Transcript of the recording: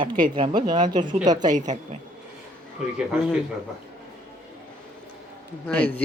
আটকে দিলাম, বুঝছো? নাহলে তো সুতা চাই থাকবে। পরীক্ষা ফার্স্ট হয়েছে বাবা।